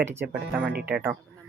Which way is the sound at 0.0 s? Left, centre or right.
Centre.